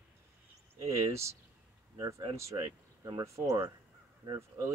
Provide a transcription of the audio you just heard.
Is Nerf N-Strike. Number 4, Nerf.